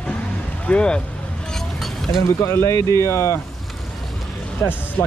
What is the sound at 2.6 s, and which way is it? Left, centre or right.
Speech, left.